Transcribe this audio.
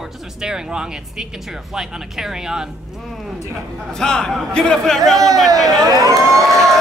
Just for staring wrong and sneak into your flight on a carry-on. Time. Give it up for that round one right there, y'all.